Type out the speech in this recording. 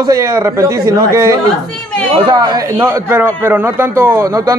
Se llega a arrepentir, sino que, o sea, no, pero no tanto.